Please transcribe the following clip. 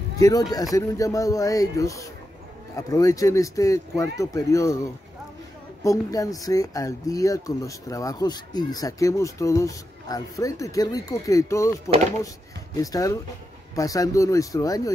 Quiero hacer un llamado a ellos, aprovechen este cuarto periodo, pónganse al día con los trabajos y saquemos todos al frente. Qué rico que todos podamos estar pasando nuestro año.